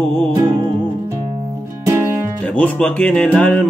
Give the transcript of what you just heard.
Te busco aquí en el alma.